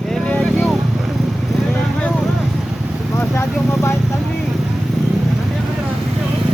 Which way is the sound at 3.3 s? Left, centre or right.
Left.